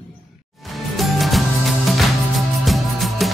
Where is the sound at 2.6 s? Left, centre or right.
Centre.